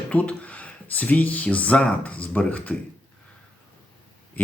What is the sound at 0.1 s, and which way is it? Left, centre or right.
Speech, left.